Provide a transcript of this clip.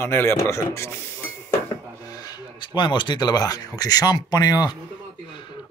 On 4 prosenttista. Sitten vaimo osti itselle vähän, onko se champagnea?